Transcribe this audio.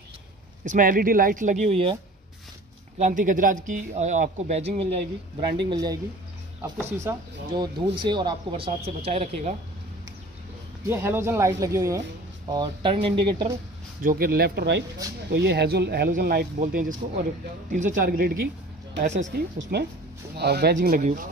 इसमें LED light लगी हुई है, क्रांति गजराज की आपको बैजिंग मिल जाएगी, ब्रांडिंग मिल जाएगी। आपको शीशा जो धूल से और आपको बरसात से बचाए रखेगा। ये हेलोजन लाइट लगी हुई है और टर्न इंडिकेटर जो कि लेफ्ट और राइट, तो ये हेलोजन लाइट बोलते हैं जिसको, और 304 ग्रेड की SS की उसमें बैजिंग लगी हुई।